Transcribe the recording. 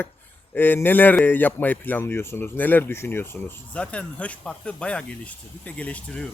Neler yapmayı planlıyorsunuz? Neler düşünüyorsunuz? Zaten Höş Park'ı bayağı geliştirdik ve geliştiriyoruz.